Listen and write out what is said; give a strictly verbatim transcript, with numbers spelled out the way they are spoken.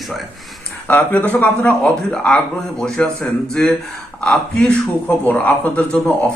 বিষয়। আহ, প্রিয় দর্শক, আপনারা অধীর আগ্রহে বসে আছেন যে আহ, কি সুখবর আপনাদের জন্য।